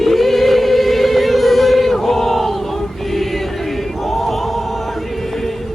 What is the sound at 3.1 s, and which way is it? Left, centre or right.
Music, centre.